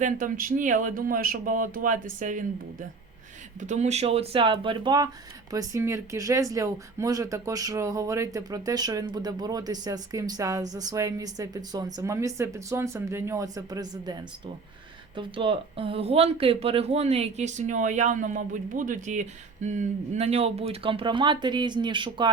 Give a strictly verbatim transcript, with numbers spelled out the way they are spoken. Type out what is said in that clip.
Президентом чи ні, але думаю, що балотуватися він буде. Тому що оця боротьба по сімірки жезлів може також говорити про те, що він буде боротися з кимось за своє місце під сонцем. А місце під сонцем для нього — це президентство. Тобто е, гонки, перегони якісь у нього явно, мабуть, будуть, і м, на нього будуть компромати різні шукати.